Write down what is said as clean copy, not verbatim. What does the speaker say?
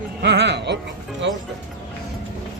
হ্যাঁ হ্যাঁ, অবশ্যই।